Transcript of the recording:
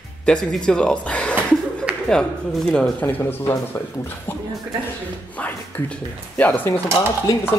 Deswegen sieht es hier so aus. Ja, Sina, ich kann nichts mehr dazu sagen, das war echt gut. Ja, danke schön. Meine Güte. Ja, das Ding ist im Arsch. Link ist in